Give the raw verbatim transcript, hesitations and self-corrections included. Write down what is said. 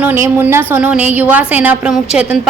सोनवणे, मुन्ना सोनवणे, युवा सेना प्रमुख चेतन.